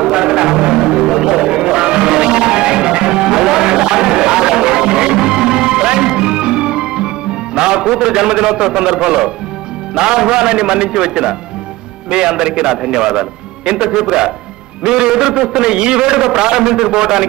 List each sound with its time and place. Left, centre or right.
0.0 s music: centre
7.5 s a man's voice: right